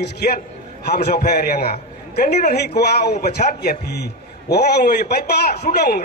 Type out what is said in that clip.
Jingsakhiat, ham sñiaw phær ya nga. Kani donhi kwah u pachat ya phi. Wa ong i paidbah sudong.